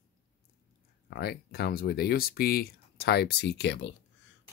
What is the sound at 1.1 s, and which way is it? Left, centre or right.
Speech, left.